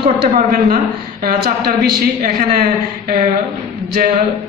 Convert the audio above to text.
করতে পারবেন না 4টার বেশি। এখানে যে।